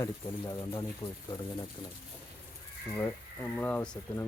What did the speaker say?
അടിക്കലില്ല. അതുകൊണ്ടാണ് ഈ പുഴുക്കേട് ഇങ്ങനെ നിൽക്കുന്നത്. നമ്മളെ ആവശ്യത്തിന്.